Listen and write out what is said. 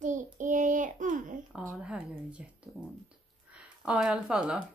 Det gör ont. Ja, det här gör ju jätteont. Ja, i alla fall då.